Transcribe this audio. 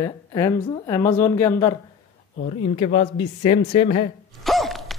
Amazon के अंदर और इनके पास भी सेम सेम है।